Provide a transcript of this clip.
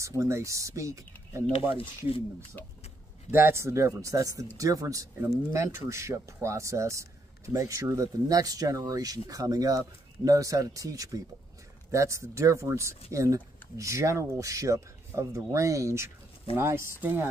When they speak and nobody's shooting themselves. That's the difference. That's the difference in a mentorship process to make sure that the next generation coming up knows how to teach people. That's the difference in generalship of the range. When I stand